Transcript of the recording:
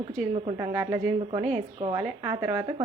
చిదుముకుంటాం అట్లా చిదుముకొని వేసుకోవాలి. ఆ తర్వాత.